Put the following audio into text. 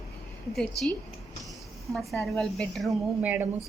ఇది వచ్చి మా సార్ వాళ్ళ బెడ్రూము, మేడము.